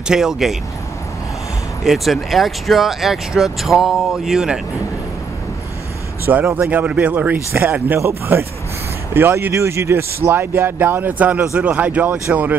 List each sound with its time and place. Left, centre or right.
0.1 s speech: centre
1.9 s speech: centre
6.3 s speech: right
9.1 s speech: right